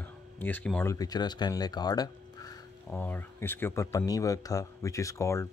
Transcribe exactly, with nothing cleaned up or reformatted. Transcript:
ये इसकी model picture है, इसका इनले कार्ड है और इसके ऊपर पन्नी वर्क था which is called.